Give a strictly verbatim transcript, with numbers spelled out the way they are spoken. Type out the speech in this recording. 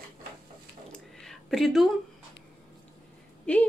Приду и